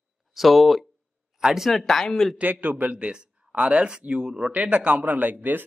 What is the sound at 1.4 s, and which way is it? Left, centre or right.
Speech, centre.